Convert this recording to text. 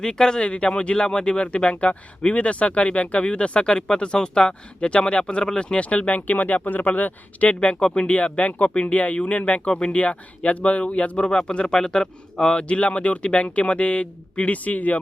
कर्ज देते. त्यामुळे जिल्हा मध्यवर्ती बँका, विविध सहकारी बँका, विविध सहकारी पतसंस्था, ज्याच्यामध्ये आपण जर पाहिलं नॅशनल बँकेमध्ये आपण जर पाहिलं तर state bank of India, bank of India, union bank of India, याचबरोबर आपण जर पाहिलं तर जिल्हा मध्यवर्ती बँकेमध्ये PDC.